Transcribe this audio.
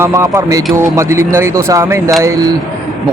Mga par, medyo madilim na rito sa amin dahil